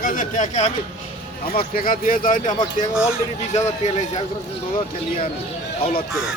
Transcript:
টাকা আমি আমার টাকা দিয়ে যায়নি, আমার টাকা অলরেডি 20,000 টাকা লেগেছে, একজন 10,000 টাকা নিয়ে আমি হাওলাত করে।